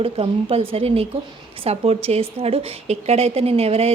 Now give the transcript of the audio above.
Compulsory నీకు support చేస్తాడు. ఎక్కడైతే నేను ఎవరైతే.